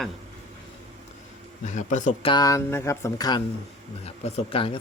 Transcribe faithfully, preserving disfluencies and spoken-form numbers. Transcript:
นะครับประสบการณ์นะครับสำคัญนะครับประสบการณ์ก็